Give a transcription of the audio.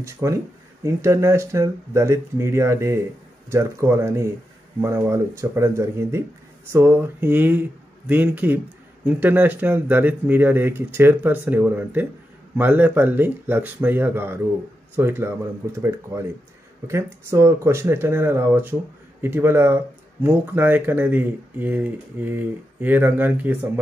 ఎంచుకొని international Dalit media day జరుపుకోవాలని మన వాళ్ళు చెప్పడం జరిగింది. సో దీనికి ఇంటర్నేషనల్ దళిత్ మీడియా డేకి చైర్పర్సన్ ఎవరు అంటే మల్లేపల్లి లక్ష్మయ్య గారు. సో ఇట్లా మనం గుర్తుపెట్టుకోవాలి. Okay, so question ఎట్లనైనా రావచ్చు. ఇటీవల మూక్ నాయక్ అనేది ఏ రంగానికి సంబంధించి?